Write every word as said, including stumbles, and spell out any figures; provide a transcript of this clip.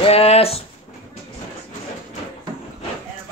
Yes.